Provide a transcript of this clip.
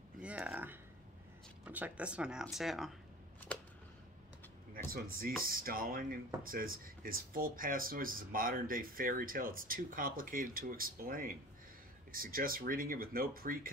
Yeah. We'll check this one out too. Next one, Z Stalling, and it says, his full pass noise is a modern day fairy tale. It's too complicated to explain. I suggest reading it with no